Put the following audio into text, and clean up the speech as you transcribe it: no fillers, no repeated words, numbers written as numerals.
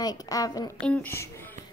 Like I have an inch.